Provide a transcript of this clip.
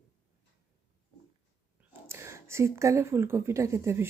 শীতকালে ফুলকপিটা খেতে ভীষণ।